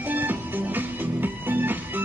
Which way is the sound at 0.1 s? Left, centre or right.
Right.